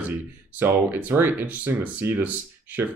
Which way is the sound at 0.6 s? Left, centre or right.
Right.